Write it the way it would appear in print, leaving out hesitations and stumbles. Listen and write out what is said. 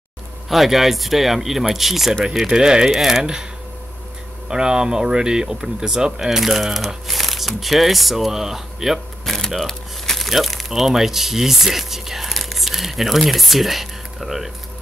Hi guys, today I'm eating my Cheez-It right here today, and I'm already opened this up, and just in case, so yep, and yep, all my Cheez-It, you guys, and I'm gonna see that.